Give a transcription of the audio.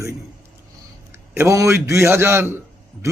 হয়নি। এবং ওই 2002।